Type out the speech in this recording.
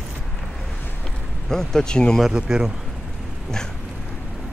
No, to ci numer dopiero.